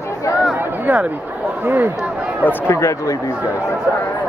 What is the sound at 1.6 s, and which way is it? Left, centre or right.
Speech, right.